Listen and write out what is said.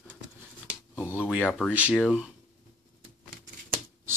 Louis Aparicio.